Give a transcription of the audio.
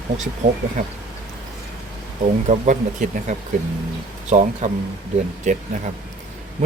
66 นะครับ ตรงกับวันอาทิตย์นะครับ ขึ้น2ค่ำเดือน7นะครับ